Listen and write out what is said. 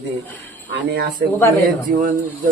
आणि असं हे जीवन.